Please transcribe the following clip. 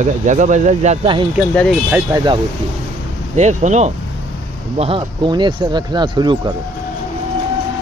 जगह बदल जाता है, इनके अंदर एक भय पैदा होती है। ये सुनो, वहाँ कोने से रखना शुरू करो।